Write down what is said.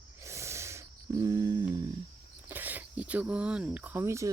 이쪽은 거미줄.